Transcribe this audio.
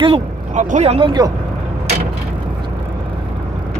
계속 거의 안 감겨.